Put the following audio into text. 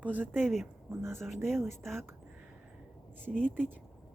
Позитиві. Вона завжди ось так світить.